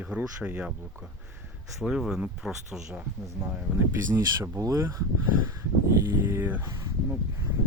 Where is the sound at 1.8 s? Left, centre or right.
Centre.